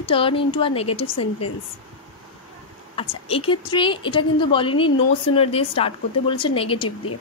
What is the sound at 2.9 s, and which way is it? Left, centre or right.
A woman's voice, centre.